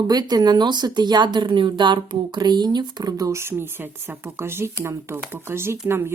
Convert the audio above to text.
Робити, наносити ядерний удар по Україні впродовж місяця. Покажіть нам то, покажіть нам.